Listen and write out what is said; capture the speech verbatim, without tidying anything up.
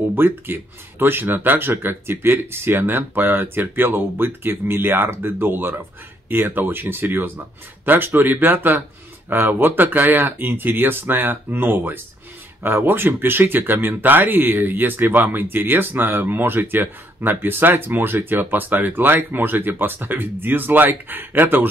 Убытки, точно так же, как теперь C N N потерпела убытки в миллиарды долларов. И это очень серьезно. Так что, ребята, вот такая интересная новость. В общем, пишите комментарии, если вам интересно, можете написать, можете поставить лайк, можете поставить дизлайк. Это уже